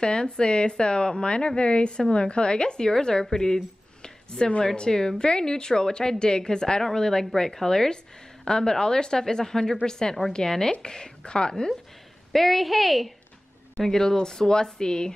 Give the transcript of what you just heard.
Fancy. So mine are very similar in color. I guess yours are pretty similar too. Very neutral, which I dig because I don't really like bright colors. But all their stuff is 100% organic cotton. Barry, hey! I'm gonna get a little sussy.